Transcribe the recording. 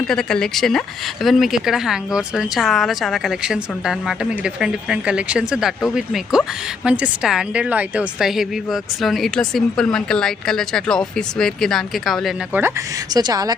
కదా collection. Even మీకు ఇక్కడ హ్యాంగర్స్లో చాలా చాలా కలెక్షన్స్ ఉంటాయి అనమాట. మీకు different different collections, that with మీకు మంచి స్టాండర్డ్లో అయితే వస్తాయి. హెవీ వర్క్స్లో ఇట్లా సింపుల్ మనకి లైట్ కలర్స్ అట్లా ఆఫీస్ వేర్కి దానికి కావాలన్నా కూడా. సో చాలా.